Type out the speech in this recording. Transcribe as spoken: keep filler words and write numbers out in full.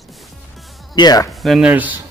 Yeah, then there's